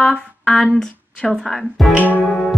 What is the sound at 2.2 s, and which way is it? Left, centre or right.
Music, left.